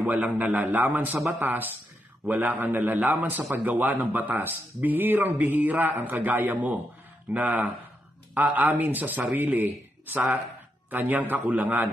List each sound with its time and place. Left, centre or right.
0.0 s a man's voice: right
2.2 s a man's voice: right